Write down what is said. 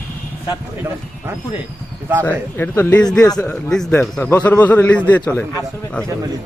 Sir, এটা পুকুরে। Sir, এটা তো লিজ দিয়ে, লিজ দেয় স্যার, বছর বছর লিজ দিয়ে চলে। আশ্রমের।